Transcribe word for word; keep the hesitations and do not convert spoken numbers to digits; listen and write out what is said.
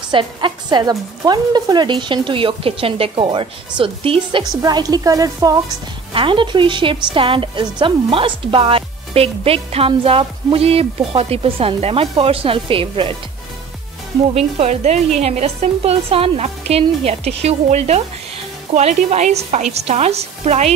Set acts as a wonderful addition to your kitchen decor. So these six brightly colored forks and a tree-shaped stand is the must buy. Big big thumbs up. मुझे ये बहुत ही पसंद है, my personal favorite. Moving further, ये है मेरा simple सा napkin या tissue holder. Quality wise five stars, price.